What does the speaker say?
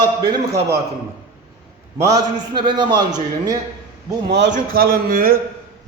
Benim mi kabahatim mi? Macun üstüne ben de macun çekeceğim. Niye? Bu macun kalınlığı.